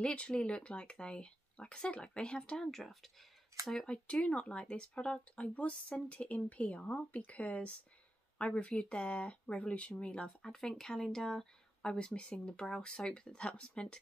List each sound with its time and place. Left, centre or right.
0.0 s speech: left
2.5 s speech: centre
3.8 s a woman's voice: left
10.4 s speech: centre